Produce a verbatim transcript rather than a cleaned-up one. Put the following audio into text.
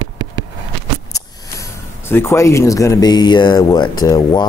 So the equation is going to be uh, what? Uh,